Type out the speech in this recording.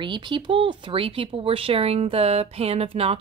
Three people were sharing the pan of nachos.